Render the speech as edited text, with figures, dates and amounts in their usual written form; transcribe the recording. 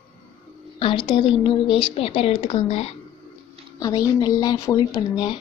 அடுத்தது இன்னொரு waste paper எடுத்துக்கோங்க. அதையும் நல்லா ஃபோல்ட் பண்ணுங்கள்.